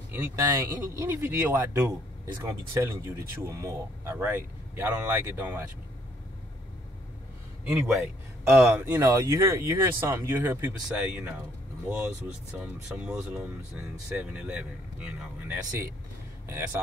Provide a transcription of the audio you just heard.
Anything, any video I do is gonna be telling you that you a Moor, all right? Y'all don't like it, don't watch me. Anyway, you know, you hear something, you hear people say, you know, the Moors was some Muslims in 7-Eleven, you know, and that's it. And that's all.